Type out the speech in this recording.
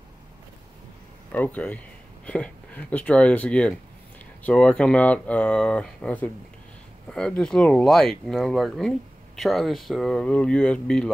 Okay, let's try this again. So I come out, I said, I had this little light, and I was like, let me try this little USB